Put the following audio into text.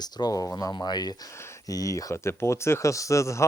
Вона має їхати. По цих.